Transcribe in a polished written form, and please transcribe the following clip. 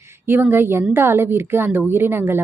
இவங்க எந்த அளவிற்கு அந்த உயிரினங்களை